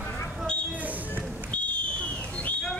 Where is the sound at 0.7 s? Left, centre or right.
Right.